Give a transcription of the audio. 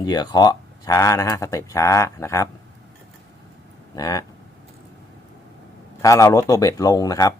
เหยื่อเคาะช้านะฮะ step ช้านะครับ นะฮะ ถ้าเราลดตัวเบ็ดลงนะครับ